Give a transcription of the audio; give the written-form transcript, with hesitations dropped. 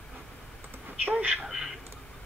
Чуєш?